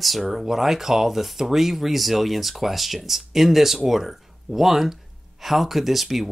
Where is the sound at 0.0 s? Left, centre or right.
Centre.